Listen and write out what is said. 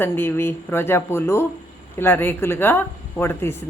అండి ఇవి రోజా పూలు ఇలా రేకులుగా ఊడతీసింది.